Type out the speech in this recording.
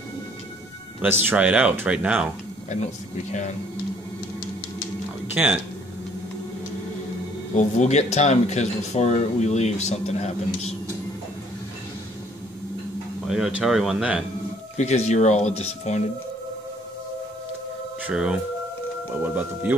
Let's try it out right now. I don't think we can. Oh, we can't. Well, we'll get time because before we leave, something happens. Why did Atari won that? Because you were all disappointed. True. But what about the viewers?